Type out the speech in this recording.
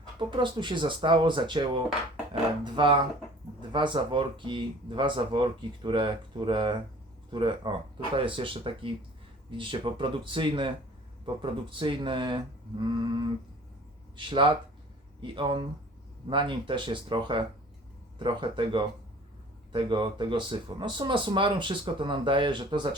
Po prostu się zastało, zacięło dwa zaworki, które, o, tutaj jest jeszcze taki, widzicie, poprodukcyjny ślad i on, na nim też jest trochę tego syfu. No summa summarum wszystko to nam daje, że to